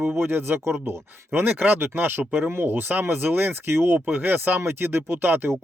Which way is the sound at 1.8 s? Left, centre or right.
Right.